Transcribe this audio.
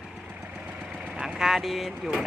หลังคาดีอยู่